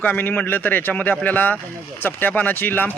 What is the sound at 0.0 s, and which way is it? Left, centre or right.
Speech, left.